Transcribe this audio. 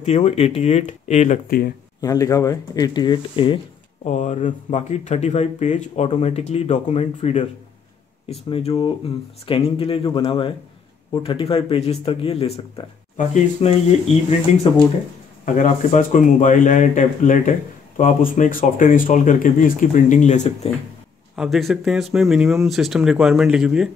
है वो 88A लगती है, यहाँ लिखा हुआ है 88A। और बाकी 35 page automatically document feeder, इसमें जो स्कैनिंग के लिए जो बना हुआ है वो 35 पेजेस तक ये ले सकता है। बाकी इसमें ये ई प्रिंटिंग सपोर्ट है। अगर आपके पास कोई मोबाइल है, टैबलेट है, तो आप उसमें एक सॉफ्टवेयर इंस्टॉल करके भी इसकी प्रिंटिंग ले सकते हैं। आप देख सकते हैं इसमें minimum system requirement लिखी हुई है।